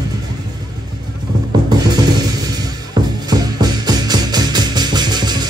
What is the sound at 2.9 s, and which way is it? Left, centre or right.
Music, centre.